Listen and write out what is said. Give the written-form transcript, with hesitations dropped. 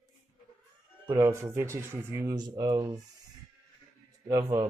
But for vintage reviews of